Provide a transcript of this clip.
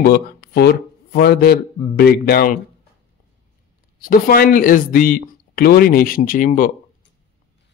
For further breakdown. So the final is the chlorination chamber.